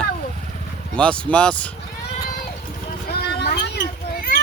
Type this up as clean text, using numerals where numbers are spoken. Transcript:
মাছ মাছ।